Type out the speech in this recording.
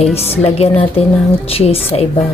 Guys, lagyan natin ng cheese sa iba.